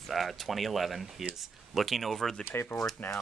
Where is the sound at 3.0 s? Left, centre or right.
Left.